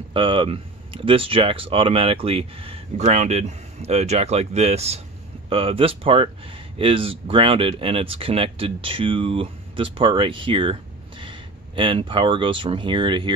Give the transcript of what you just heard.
This jack's automatically grounded, a jack like this. This part is grounded and it's connected to this part right here, and power goes from here to here.